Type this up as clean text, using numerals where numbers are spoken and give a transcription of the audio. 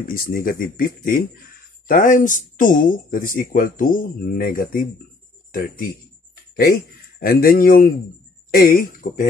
Is negative 15 times 2, that is equal to negative 30. Okay? And then yung A, kopyahin.